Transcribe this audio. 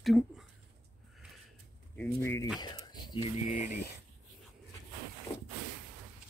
Really, steady.